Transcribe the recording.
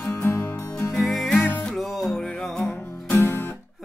Keep floating on.